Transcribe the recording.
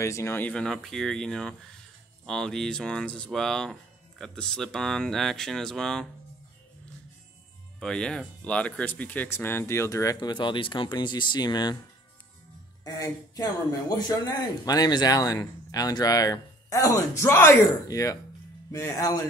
You know, even up here, you know, all these ones as well. Got the slip-on action as well. But yeah, a lot of Krispy Kicks, man. Deal directly with all these companies you see, man. And cameraman, what's your name? My name is Alan. Alan Dreyer. Alan Dreyer? Yep. Man, Alan.